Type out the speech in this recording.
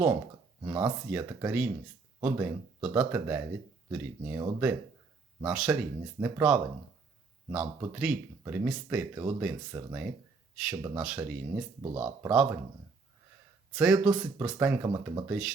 Ломка. У нас є така рівність. 1 додати 9 дорівнює 1. Наша рівність неправильна. Нам потрібно перемістити один сірник, щоб наша рівність була правильною. Це є досить простенька математична.